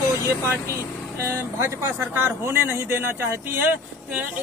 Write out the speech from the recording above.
तो ये पार्टी भाजपा सरकार होने नहीं देना चाहती है।